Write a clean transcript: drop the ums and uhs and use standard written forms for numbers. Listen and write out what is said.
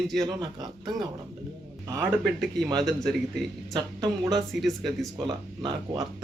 ఏం చేయాలో నాకు అర్థం కావడం లేదు. ఆడబిడ్డకి ఈ మాదిరి జరిగితే చట్టం కూడా సీరియస్గా తీసుకోవాలా? నాకు అర్థం.